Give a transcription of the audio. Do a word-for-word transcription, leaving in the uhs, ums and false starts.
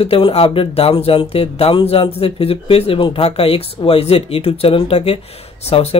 তেমন আপডেট দাম জানতে দাম জানতে ফেসবুক পেজ এবং Dhaka x Y Z YouTube চ্যানেলটাকে সাবস্ক্রাইব।